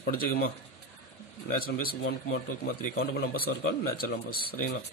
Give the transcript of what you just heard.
படிச்சுக்குமா? Natural numbers 1, 2, 3 countable numbers are called natural numbers. சரிங்களா?